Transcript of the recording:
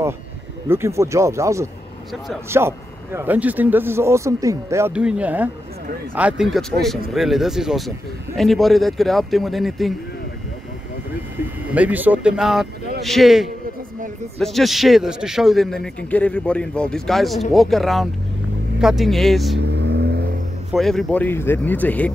Looking for jobs. How's it? Sharp. Sharp. Yeah. Don't you think this is an awesome thing they are doing here, huh? It's crazy. I think it's awesome. Really, this is awesome. Anybody that could help them with anything, maybe sort them out, share. Let's just share this to show them, then we can get everybody involved. These guys walk around cutting hairs for everybody that needs a haircut.